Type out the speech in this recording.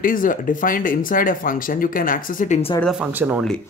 It is defined inside a function, you can access it inside the function only.